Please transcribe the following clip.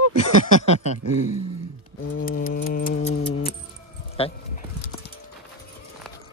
काय?